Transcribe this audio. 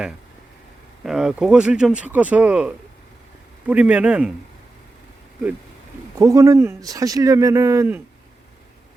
그것을 좀 섞어서 뿌리면은 그거는 사시려면은.